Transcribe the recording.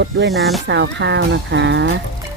ด้วยน้ำซาวข้าวนะคะ